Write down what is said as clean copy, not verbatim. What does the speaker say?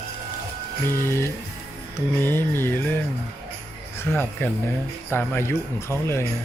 มี ตรงนี้มีเรื่อง คาบกันนะ ตามอายุของเขาเลยนะ